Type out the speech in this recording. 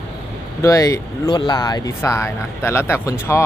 ด้วยลวดลายดีไซน์นะ แต่แล้วแต่คนชอบ